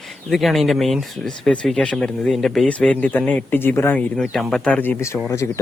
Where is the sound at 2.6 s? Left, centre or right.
Centre.